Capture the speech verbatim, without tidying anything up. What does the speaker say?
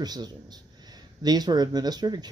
Exorcisms. These were administered and